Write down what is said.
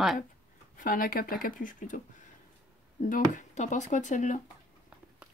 Ouais. Cape. Enfin, la cape, la capuche plutôt. Donc, t'en penses quoi de celle-là?